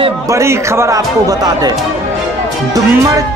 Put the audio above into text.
बड़ी खबर आपको बता दें, डुम्मर।